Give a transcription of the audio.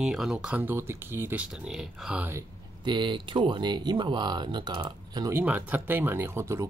感動的でしたね。はい。で、今日はね、今はなんか、今、たった今ね、ほんと